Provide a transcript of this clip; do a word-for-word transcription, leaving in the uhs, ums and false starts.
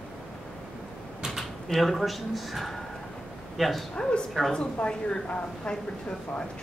Any other questions? Yes. I was Carolyn? puzzled by your um, hypertufa.